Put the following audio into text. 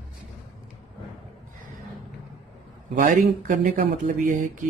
wiring करने का मतलब यह है कि